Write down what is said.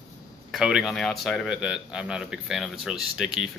coating on the outside of it that I'm not a big fan of. It's really sticky for